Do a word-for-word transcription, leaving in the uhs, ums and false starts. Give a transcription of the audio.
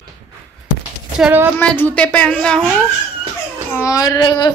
चलो अब मैं जूते पहन रहा हूँ और।